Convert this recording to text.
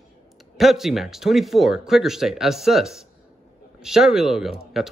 Pepsi Max 24, Quaker State SS. Chevy logo got.